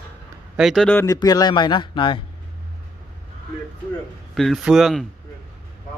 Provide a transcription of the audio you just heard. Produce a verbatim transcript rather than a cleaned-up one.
ไอ้ตัวเดินนี่เปลี่ยนอะไรใหม่นะนาย เปลี่ยนเฟือง เปลี่ยนเฟือง เปลี่ยน